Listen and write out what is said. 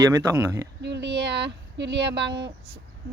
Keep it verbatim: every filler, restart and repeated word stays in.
ไม่ต้องเหรอพี่ ยูเรียยูเรียบาง